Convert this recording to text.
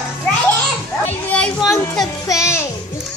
I want to play.